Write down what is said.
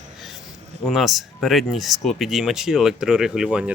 У нас передні склопідіймачі, електрорегулювання.